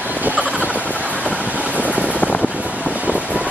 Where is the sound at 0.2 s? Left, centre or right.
Right.